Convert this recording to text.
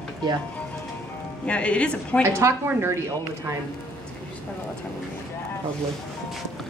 Yeah. Yeah, it is a point. I talk more nerdy all the time. It's because you spend a lot of time with me. Probably.